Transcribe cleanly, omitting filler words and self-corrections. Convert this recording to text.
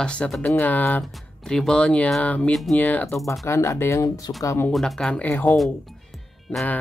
Bassnya terdengar, treble-nya, mid-nya, atau bahkan ada yang suka menggunakan echo. Nah,